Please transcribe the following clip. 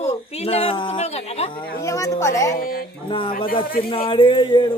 పిల్లలు అనుకున్నావు కదా. నా వద చిన్నాడే 7.